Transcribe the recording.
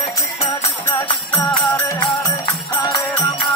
Krishna Krishna Krishna, Hare Hare, Hare Rama.